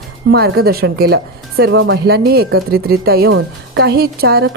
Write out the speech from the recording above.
मार्गदर्शन केलं. सर्व महिलांनी एकत्रितरित्या येऊन काही चार.